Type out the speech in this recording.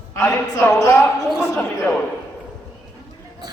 आणि 14 उपसमित्या होत्या.